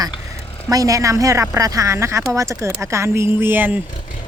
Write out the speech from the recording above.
ไม่แนะนำให้รับประทานนะคะ เพราะว่าจะเกิดอาการวิงเวียน